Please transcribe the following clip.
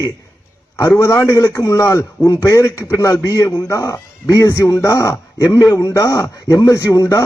60 ஆண்டுகளுக்கு முன்னால் உன் பெயருக்கு பின்னால் BA உண்டா, BSc உண்டா, MA உண்டா, MSc உண்டா?